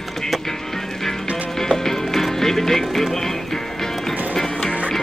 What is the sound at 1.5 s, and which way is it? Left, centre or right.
Music, centre.